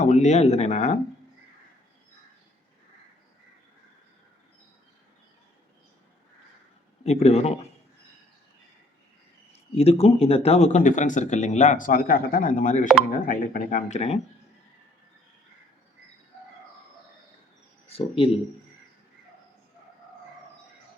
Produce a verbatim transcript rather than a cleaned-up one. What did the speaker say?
ஒல்லியாக எழுதுனேன்னா இப்படி வரும். இதுக்கும் இந்த தேவுக்கும் டிஃப்ரென்ஸ் இருக்குது இல்லைங்களா? ஸோ அதுக்காக தான் நான் இந்த மாதிரி விஷயங்களை ஹைலைட் பண்ணி காமிக்கிறேன். ஸோ இல்.